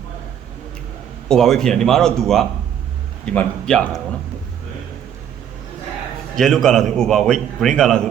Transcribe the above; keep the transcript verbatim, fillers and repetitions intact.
Overweight ဖြစ်နေဒီမှာတော့သူကဒီမှာပြထားတယ်ပေါ့နော် yellow color ဆို overweight, green color ဆို။